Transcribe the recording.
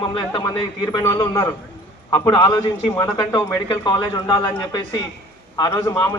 ఎంతమంది తీరిపోయిన వాళ్ళు ఉన్నారు. అప్పుడు ఆలోచించి మనకంటే ఒక మెడికల్ కాలేజ్ ఉండాలని చెప్పేసి ఆ రోజు మామ.